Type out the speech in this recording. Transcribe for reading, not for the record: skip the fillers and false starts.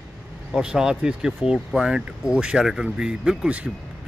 और साथ ही इसके 4.0 शेरेटन भी बिल्कुल इसकी।